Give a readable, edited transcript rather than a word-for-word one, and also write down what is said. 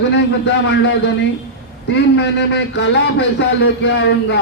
अजून एक मुद्दा मांडला त्यांनी, 3 महीने में काला पैसा लेके आऊंगा.